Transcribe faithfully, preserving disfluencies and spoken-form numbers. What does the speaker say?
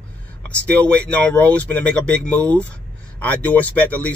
Still waiting on Roseman to make a big move. I do expect at least